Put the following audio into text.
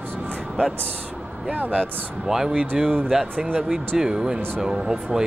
But yeah, that's why we do that thing that we do, and so hopefully